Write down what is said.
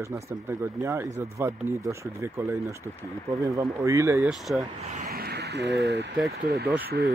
Następnego dnia i za 2 dni doszły dwie kolejne sztuki. I powiem Wam, o ile jeszcze te, które doszły